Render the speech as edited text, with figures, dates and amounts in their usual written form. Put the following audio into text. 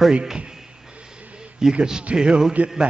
Creek, you could still get back.